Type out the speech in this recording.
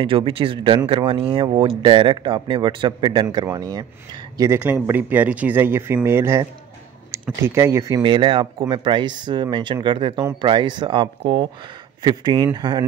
जो भी चीज़ डन करवानी है वो डायरेक्ट आपने व्हाट्सएप पे डन करवानी है। ये देख लें, बड़ी प्यारी चीज़ है, ये फ़ीमेल है, ठीक है, ये फ़ीमेल है। आपको मैं प्राइस मेंशन कर देता हूँ। प्राइस आपको 1500।